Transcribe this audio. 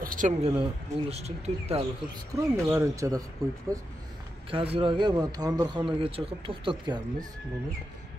Ixchamgina bo'lishi uchun to'rttali qilib, скромный variantchada qilib qo'yibmiz. Kaziraga va tandirxonagacha qilib to'xtatganmiz buni.